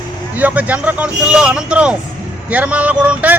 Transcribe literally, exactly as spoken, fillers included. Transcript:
ఈ యొక్క జనరల్ కౌన్సిల్లో అనంతరం తీర్మానాలు కూడా ఉంటాయి.